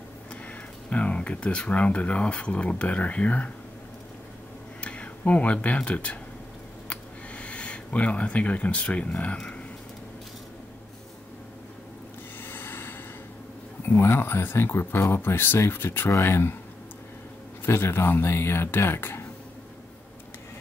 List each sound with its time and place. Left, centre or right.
0.8 s speech: left
4.8 s speech: left
6.9 s a sound: left
12.4 s a sound: left
13.8 s speech: left
17.6 s speech: left